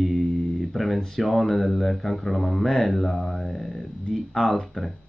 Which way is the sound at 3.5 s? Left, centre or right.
Centre.